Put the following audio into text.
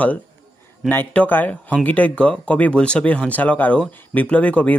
হ'ল নাট্যকাৰ, সংগীতজ্ঞ, কবি, বোলছবিৰ সঞ্চালক আৰু বিপ্লৱী কবি।